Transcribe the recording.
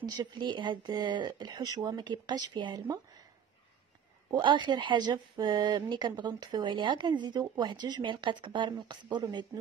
تنشف لي هاد الحشوه، ما كيبقاش فيها الماء. واخر حاجة ملي كنبغيو نطفيو عليها كنزيدو واحد جوج معلقات كبار من القزبر ومعدنوس.